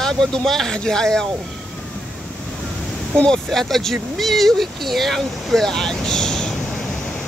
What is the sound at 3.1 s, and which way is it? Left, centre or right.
Speech, centre.